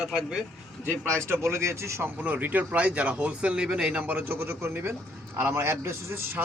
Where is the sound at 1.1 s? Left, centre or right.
Right.